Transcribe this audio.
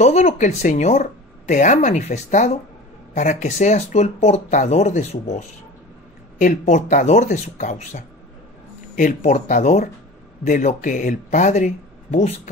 Todo lo que el Señor te ha manifestado para que seas tú el portador de su voz, el portador de su causa, el portador de lo que el Padre busca.